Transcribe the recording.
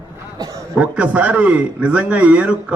ఒక్కసారి నిజంగా ఏనుగు.